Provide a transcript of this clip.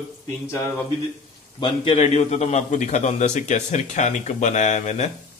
3-4 अभी बन के रेडी होते तो मैं आपको दिखाता हूँ अंदर से कैसे क्या नहीं बनाया है मैंने।